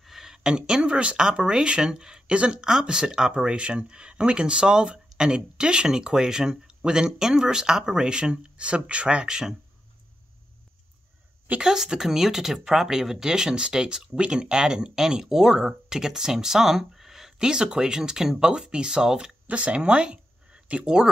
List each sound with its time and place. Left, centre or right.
0.0 s speech: centre
11.6 s speech: centre
19.4 s speech: right